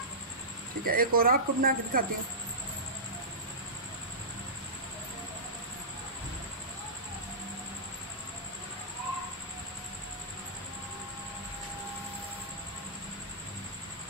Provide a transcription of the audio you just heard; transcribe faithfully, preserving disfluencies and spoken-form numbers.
ठीक है, एक और आपको बना के दिखाती हूँ।